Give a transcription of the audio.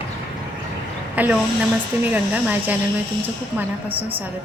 Hello, नमस्ते, मी गंगा. माझ्या चॅनलमध्ये तुमचं खूप मनापासून स्वागत.